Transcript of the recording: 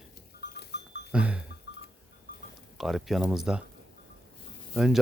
Garip yanımızda. Önce